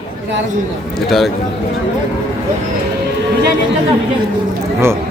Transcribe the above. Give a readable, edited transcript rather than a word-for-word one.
এটা আরেকজন। এটা আরেকজন। হ্যাঁ।